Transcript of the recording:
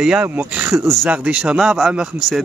Ya, xezzaɣ di ca n rebɛa ma xemsa.